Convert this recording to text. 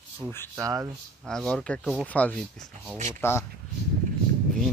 Frustrado. Agora o que é que eu vou fazer, pessoal? Eu vou estar vindo.